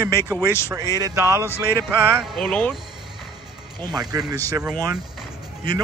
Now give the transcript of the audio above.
Make a wish for $80, Lady Pie. Oh, Lord. Oh, my goodness, everyone. You know.